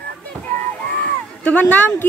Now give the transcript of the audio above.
তোমার নাম কি?